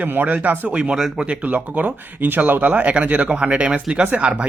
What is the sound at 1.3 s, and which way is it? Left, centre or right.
Speech, right.